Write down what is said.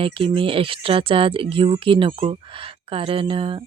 की मी extra charge घेऊ की नको, कारण.